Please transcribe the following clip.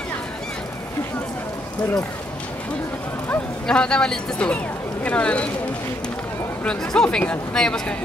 Ja, den var lite stor. Du kan ha den runt två fingrar. Nej, jag bara skojar.